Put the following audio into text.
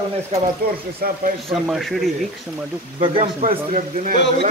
Un excavator și sapă aici. Să mă și ridic, să mă duc. Băgăm păstrăv din aia.